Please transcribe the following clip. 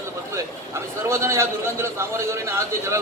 बसलोय. आम्ही सर्वजण या दुर्गंधीला सामोरे गेलो आणि आज जे जलाल.